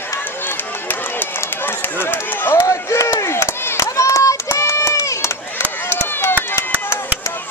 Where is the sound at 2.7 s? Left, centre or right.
Left.